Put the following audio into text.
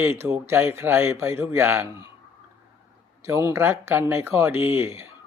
ถูกใจใครไปทุกอย่าง จงรักกันในข้อดี